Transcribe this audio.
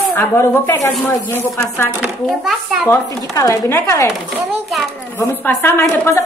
Agora eu vou pegar as moedinhas e vou passar aqui pro cofre de Caleb, né, Caleb? Vamos passar, mas depois eu